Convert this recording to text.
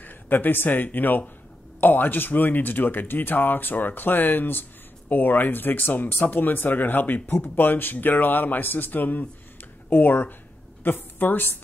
That they say, oh, I just really need to do like a detox or a cleanse, or I need to take some supplements that are going to help me poop a bunch and get it all out of my system. Or the first